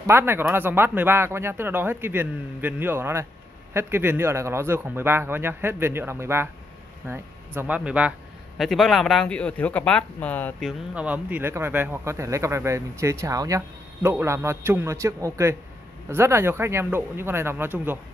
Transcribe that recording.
Bát này của nó là dòng bát 13 các bác nhá, tức là đo hết cái viền viền nhựa của nó này. Hết cái viền nhựa này của nó rơi khoảng 13 các bác nhá, hết viền nhựa là 13. Đấy, dòng bát 13. Đấy thì bác nào mà đang bị thiếu cặp bát mà tiếng ấm ấm thì lấy cặp này về, hoặc có thể lấy cặp này về mình chế cháo nhá. Độ làm nó chung nó trước ok. Rất là nhiều khách anh em độ những con này làm nó chung rồi.